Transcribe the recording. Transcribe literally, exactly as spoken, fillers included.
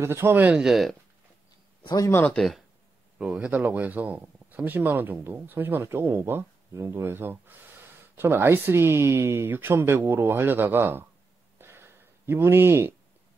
그래서 처음에는 이제 삼십만 원대로 해달라고 해서 삼십만 원 정도, 삼십만 원 조금 오버? 이 정도로 해서 처음에 아이쓰리 육천백오로 하려다가 이분이